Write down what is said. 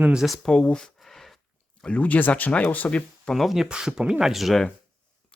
Zespołów. Ludzie zaczynają sobie ponownie przypominać, że